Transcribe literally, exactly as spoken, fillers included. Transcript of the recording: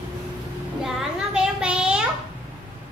Dạ nó béo béo.